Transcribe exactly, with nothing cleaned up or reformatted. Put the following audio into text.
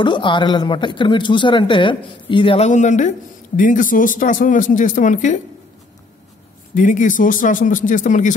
RL అనమాట. ఇక్కడ మీరు చూసారంటే ఇది ఎలాగుందండి, దీనికి సోర్స్ ట్రాన్స్ఫర్మేషన్ చేస్తే మనకి దీనికి సోర్స్ ట్రాన్స్ఫర్మేషన్ చేస్తే మనకి.